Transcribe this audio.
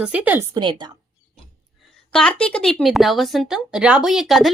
చూసి తెలుసుకునేద్దాం. కార్తీక దీపం మీద నవవసంతం రాబోయే కథలు.